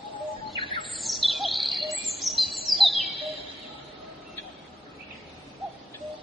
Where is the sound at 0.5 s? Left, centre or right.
Centre.